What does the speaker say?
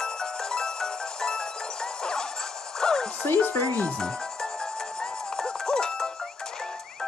See, it's very easy.